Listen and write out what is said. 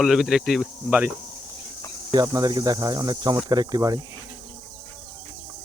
ভিতরে একটি বাড়ি আপনাদেরকে দেখায়, অনেক চমৎকার একটি বাড়ি।